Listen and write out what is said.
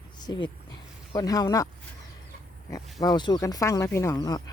ชีวิตคนเฮาเนาะ เว้าสู่กันฟังนะพี่น้องเนาะ